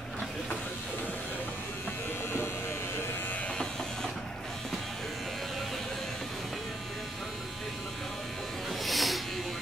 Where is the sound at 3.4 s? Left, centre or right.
Centre.